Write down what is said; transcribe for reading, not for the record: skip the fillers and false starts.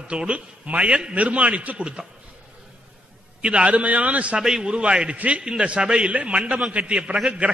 மயன் நிர்மாணித்து கொடுத்தான். இது அருமையான சபை உருவாயிடுச்சு. இந்த சபையில மண்டபம் கட்டிய பிறகு.